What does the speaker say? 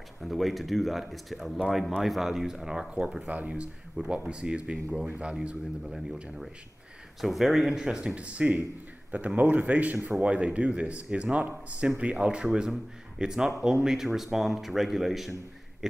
And the way to do that is to align my values and our corporate values with what we see as being growing values within the millennial generation. So very interesting to see that the motivation for why they do this is not simply altruism. It's not only to respond to regulation.